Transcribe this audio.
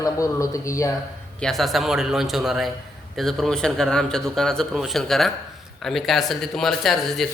बोललो होतं की या की असा असा मॉडेल लॉन्च होणार आहे, त्याचं प्रमोशन करा, आमच्या दुकानाचं प्रमोशन करा, आम्ही काय असेल ते तुम्हाला चार्जेस देतो.